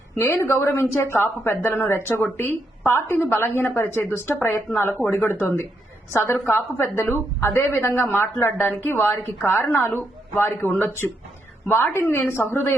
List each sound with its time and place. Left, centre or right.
0.2 s speech: left
4.8 s speech: left
6.6 s speech: left
7.0 s speech: left